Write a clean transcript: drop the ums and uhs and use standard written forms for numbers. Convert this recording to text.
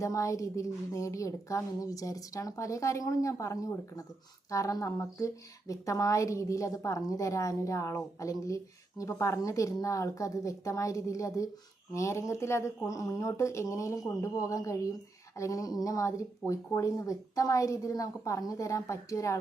രീതിയിൽ നേടിയെടുക്കാമെന്ന് വിചാരിച്ചിട്ടാണ് പല കാര്യങ്ങളും ഞാൻ പറഞ്ഞു കൊടുക്കുന്നത്. കാരണം നമുക്ക് വ്യക്തമായ രീതിയിൽ അത് പറഞ്ഞു തരാനൊരാളോ അല്ലെങ്കിൽ ഇനിയിപ്പോൾ പറഞ്ഞു തരുന്ന ആൾക്ക് അത് വ്യക്തമായ രീതിയിൽ അത് നേരെങ്കത്തിലത് മുന്നോട്ട് എങ്ങനെയും കൊണ്ടുപോകാൻ കഴിയും, അല്ലെങ്കിൽ ഇന്ന മാതിരി പോയിക്കോളീന്ന് വ്യക്തമായ രീതിയിൽ നമുക്ക് പറഞ്ഞു തരാൻ പറ്റിയ ഒരാൾ.